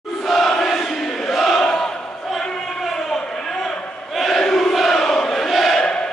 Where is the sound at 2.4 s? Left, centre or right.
Centre.